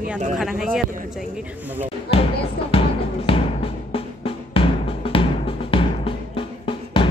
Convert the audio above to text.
या तो खाना खाएंगे या तो घर जाएंगे।